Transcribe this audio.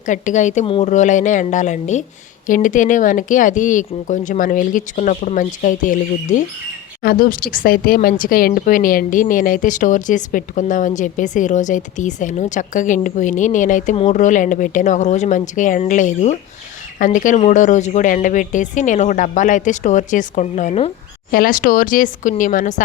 గట్టిగా అయితే 3 రోజులైనా ఎండాలండి. ఎండితేనే మనకి అది కొంచెం మనం వెలిగించుకున్నప్పుడు మంచిగా అయితే వెలుగుద్ది. ఆ ధూప్ స్టిక్స్ అయితే మంచిగా ఎండిపోయినాయండి. నేనైతే స్టోర్ చేసి పెట్టుకుందామని చెప్పేసి ఈరోజు అయితే తీసాను. చక్కగా ఎండిపోయినాయి. నేనైతే 3 రోజులు ఎండబెట్టాను. ఒక రోజు మంచిగా ఎండలేదు, అందుకని మూడో రోజు కూడా ఎండబెట్టేసి నేను ఒక డబ్బాలో అయితే స్టోర్ చేసుకుంటున్నాను. ఎలా స్టోర్ చేసుకుని మనం.